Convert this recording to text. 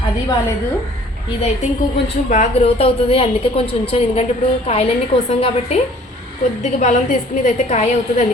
అది బాగాలేదు. ఇదైతే ఇంకో కొంచెం బాగా గ్రోత్ అవుతుంది, అందుకే కొంచెం ఉంచాను. ఎందుకంటే ఇప్పుడు కాయలన్నీ కోసం కాబట్టి కొద్దిగా బలం తీసుకుని ఇదైతే కాయ అవుతుంది.